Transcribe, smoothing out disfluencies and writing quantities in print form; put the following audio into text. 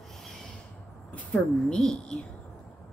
For me.